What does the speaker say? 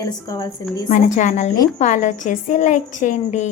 తెలుసుకోవాల్సింది. మన ఛానల్ని ఫాలో చేసి లైక్ చేయండి.